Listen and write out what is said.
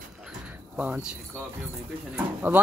पाँच।